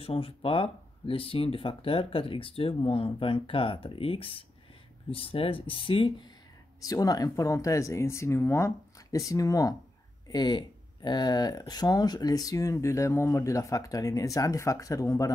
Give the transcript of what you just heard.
Change pas le signe du facteur. 4x2 moins 24x plus 16. Ici, si on a une parenthèse et un signe moins, le signe moins change les signes de la membre de la facteur. يعني إذا عندي facteur ومن برا.